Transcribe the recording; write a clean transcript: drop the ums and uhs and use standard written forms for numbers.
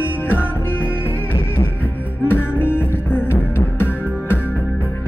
Kann ich na Nichte.